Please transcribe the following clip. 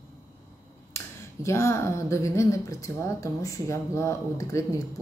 Я до війни не працювала, тому що я була у декретній відпустці.